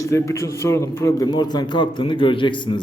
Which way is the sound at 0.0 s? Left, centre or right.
Centre.